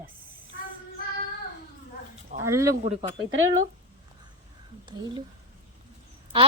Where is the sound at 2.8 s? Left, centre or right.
Right.